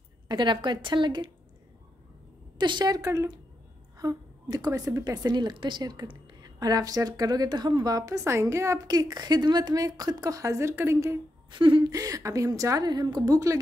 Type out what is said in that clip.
अगर आपको अच्छा लगे तो शेयर कर लो। हाँ देखो, वैसे भी पैसे नहीं लगते शेयर करने, और आप शेयर करोगे तो हम वापस आएंगे, आपकी खिदमत में खुद को हाजिर करेंगे। अभी हम जा रहे हैं, हमको भूख लगी।